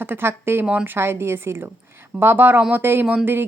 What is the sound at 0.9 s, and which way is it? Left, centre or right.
A woman's voice, right.